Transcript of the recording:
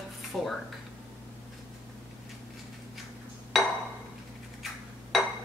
Fork.